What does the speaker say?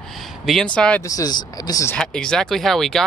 The inside, this is exactly how we got.